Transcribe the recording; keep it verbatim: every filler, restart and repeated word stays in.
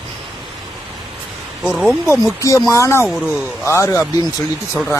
ஒரு ரொம்ப முக்கியமான ஒரு ஆறு அப்படின்னு சொல்லிட்டு சொல்றாங்க.